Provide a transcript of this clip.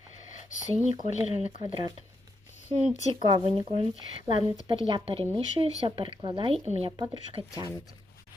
Синій колір на квадрат. Цікавенько. Ладно, тепер я перемішую, все перекладаю, і моя подружка тягнеться.